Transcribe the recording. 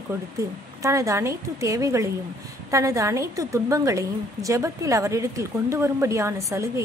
கொடுத்து தனது அனைத்து தேவைகளையும் தனது அனைத்து துன்பங்களையும் ஜெபத்தில் அவரிடத்தில் கொண்டு வரும்படியான சலுகை.